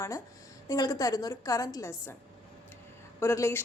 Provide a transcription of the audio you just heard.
നിങ്ങൾക്ക് തരുന്ന ഒരു കറൻറ്റ് ലെസൺ. ഒരു റിലേഷൻ.